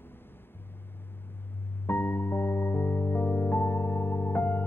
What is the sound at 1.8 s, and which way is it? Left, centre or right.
Music, left.